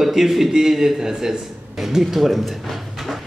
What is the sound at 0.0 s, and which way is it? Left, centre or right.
A man's voice, centre.